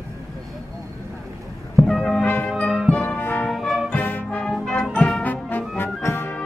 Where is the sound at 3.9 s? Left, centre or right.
Left.